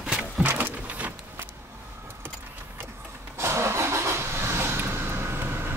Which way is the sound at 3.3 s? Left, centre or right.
Right.